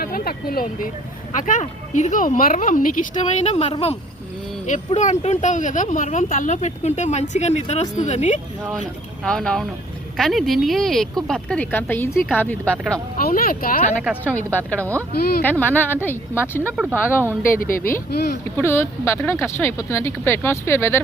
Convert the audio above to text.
మాత్రం తక్కువలో ఉంది. అక్క ఇదిగో మర్వం, నీకు ఇష్టమైన మర్వం. ఎప్పుడు అంటుంటావు కదా మర్వం తల్లో పెట్టుకుంటే మంచిగా నిద్ర వస్తుందని. అవును అవునవును, కానీ దీనికి ఎక్కువ బతకదు, అంత ఈజీ కాదు ఇది బతకడం. అవునా అక్క? చాలా కష్టం ఇది బతకడము. కానీ మన అంటే మా చిన్నప్పుడు బాగా ఉండేది బేబీ, ఇప్పుడు బతకడం కష్టం అయిపోతుంది. అంటే ఇప్పుడు అట్మాస్ఫియర్ వెదర్.